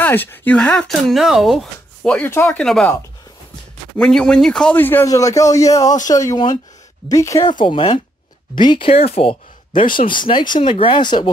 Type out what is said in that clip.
Guys, you have to know what you're talking about. When you call these guys, they're like, oh yeah, I'll show you one. Be careful, man. Be careful. There's some snakes in the grass that will